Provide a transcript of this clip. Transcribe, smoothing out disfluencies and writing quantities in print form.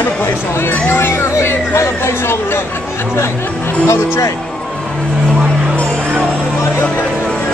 I'm a placeholder. I'm a placeholder. Oh, the tray.